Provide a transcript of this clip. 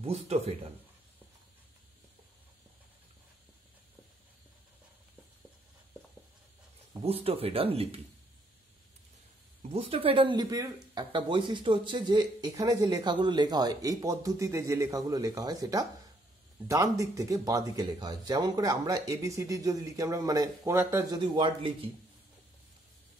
বুস্টোফেডন। বুস্টোফেডন লিপি। বুস্টোফেডন লিপির একটা বৈশিষ্ট্য হচ্ছে যে এখানে যে লেখাগুলো লেখা হয়, এই পদ্ধতিতে যে লেখাগুলো লেখা হয় সেটা ডান দিক থেকে বাঁ দিকে লেখা হয়। যেমন করে আমরা ABCD যদি লিখি, আমরা মানে কোন একটা যদি ওয়ার্ড লিখি,